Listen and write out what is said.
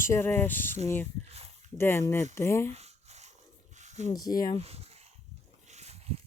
Черешні де-не-де є.